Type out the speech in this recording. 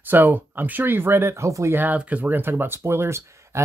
So I'm sure you've read it. Hopefully you have, because we're going to talk about spoilers.